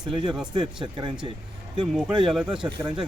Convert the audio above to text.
असलेले जे रस्ते आहेत शेतकऱ्यांचे, ते मोकळे झाले तर शेतकऱ्यांच्या.